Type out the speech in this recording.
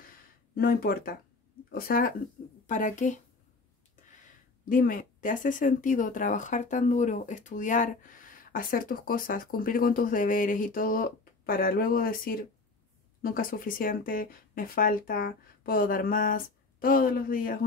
No importa. O sea, ¿para qué? Dime, ¿te hace sentido trabajar tan duro, estudiar, hacer tus cosas, cumplir con tus deberes y todo para luego decir, nunca es suficiente, me falta, puedo dar más, todos los días?